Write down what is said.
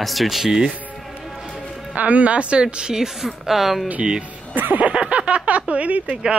Master Chief. I'm Master Chief, Keith. We need to go.